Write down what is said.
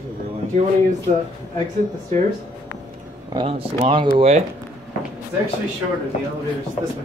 Do you want to use the exit, the stairs? Well, it's a longer way. It's actually shorter. The elevator's this way.